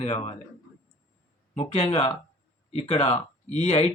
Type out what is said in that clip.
కావాలి. ముఖ్యంగా ఇక్కడ ఈ.